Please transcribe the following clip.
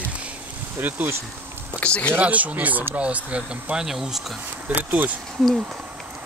Ритусик. Я рад, что у нас собралась такая компания узкая. Ритусь. Нет.